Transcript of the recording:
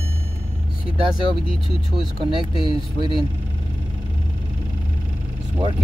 See, that's the OBD2 tool is connected, it's reading. It's working.